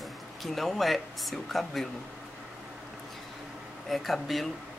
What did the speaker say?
Que não é seu cabelo. É cabelo.